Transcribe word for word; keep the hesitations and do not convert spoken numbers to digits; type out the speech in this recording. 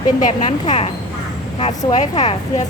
เป็นแบบนั้นค่ะ ถาดสวยค่ะเครือ